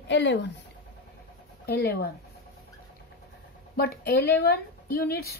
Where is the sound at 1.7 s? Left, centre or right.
Left.